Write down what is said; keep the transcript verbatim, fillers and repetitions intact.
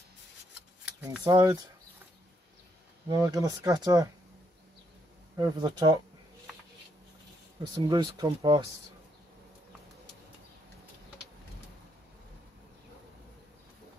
inside. Now I'm going to scatter over the top with some loose compost.